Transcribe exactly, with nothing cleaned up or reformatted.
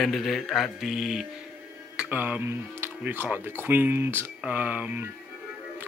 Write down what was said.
Ended it at the um, what do you call it? The Queen's um,